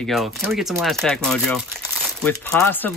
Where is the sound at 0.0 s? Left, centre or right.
Centre.